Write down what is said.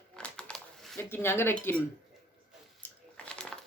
อยากกินหยังก็ได้กิน